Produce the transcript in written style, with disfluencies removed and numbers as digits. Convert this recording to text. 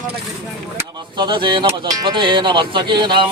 నమస్తదజే నమస్పతే నమస్సకీనాం.